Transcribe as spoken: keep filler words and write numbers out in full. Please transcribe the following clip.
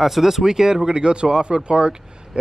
All right, so this weekend we're gonna go to an off-road park.